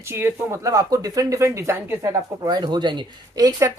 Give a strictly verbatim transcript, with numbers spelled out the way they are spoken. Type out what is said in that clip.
चाहिए तो मतलब आपको different different design के सेट आपको प्रोवाइड हो जाएंगे। एक सेट।